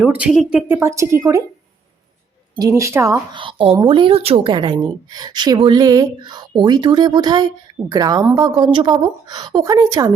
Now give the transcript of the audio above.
আলোর ঝিলিক দেখতে পাচ্ছি কি করে? জিনিসটা অমলেরও চোখ এড়ায়নি। সে বললে, ওই দূরে বোধহয় গ্রাম বা গঞ্জ পাবো, ওখানেই চা।